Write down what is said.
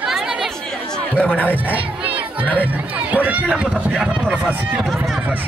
Wewe unaweza, eh? Unaweza. Kwa hiyo kila mtu atapata nafasi, kila mtu atapata nafasi.